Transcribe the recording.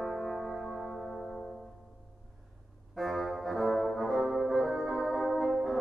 (no speech)